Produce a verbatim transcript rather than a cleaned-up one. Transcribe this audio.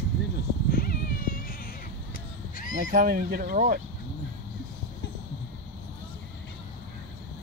They just And they can't even get it right.